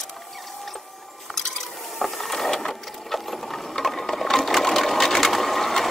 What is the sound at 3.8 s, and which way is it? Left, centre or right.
Sewing machine, centre.